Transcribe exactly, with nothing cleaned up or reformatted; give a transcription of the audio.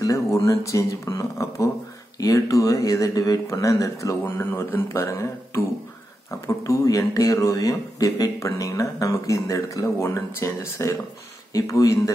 இதில் ஒன்றுன்னு சேஞ்ச் பண்ணும். அப்போது ஏ டூவை எதை டிவைட் பண்ணால் இந்த இடத்துல ஒன்றுன்னு வருதுன்னு பாருங்கள், டூ. அப்போ டூ என்டையர் ரோவையும் டிவைட் பண்ணிங்கன்னா நமக்கு இந்த இடத்துல ஒன்றுன்னு சேஞ்சஸ் ஆயிரும். இப்போது இந்த